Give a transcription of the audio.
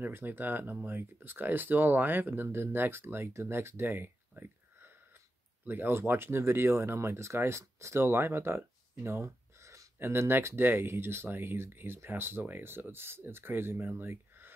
And everything like that. And I'm like, this guy is still alive. And then the next day, like I was watching the video and I'm like, this guy's still alive, I thought, you know. And the next day he just like he's passes away. So it's crazy, man. Like,